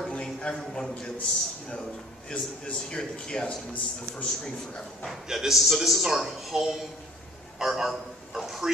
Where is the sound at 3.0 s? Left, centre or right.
Centre.